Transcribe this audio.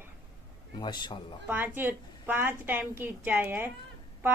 माशाल्लाह। पांच टाइम की चाय है।